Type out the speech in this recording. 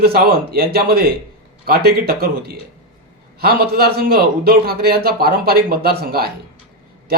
सावंत यांच्यामध्ये काटेकी टक्कर होतीये. हा मतदारसंघ उद्धव ठाकरे यांचा पारंपरिक मतदारसंघ आहे.